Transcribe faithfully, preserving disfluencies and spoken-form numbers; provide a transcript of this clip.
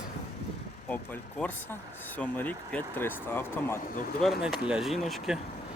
Opel Corsa, сьомий рік, п'ять триста, автомат двохдверний для жіночки.